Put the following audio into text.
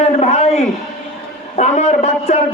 ভাই, আমার বাচ্চার।